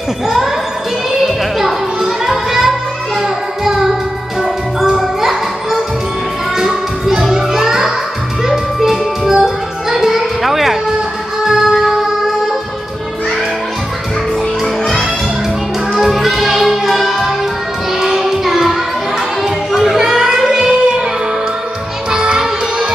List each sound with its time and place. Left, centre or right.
1.2 s music: centre
16.0 s music: centre
20.0 s child singing: centre
22.1 s music: right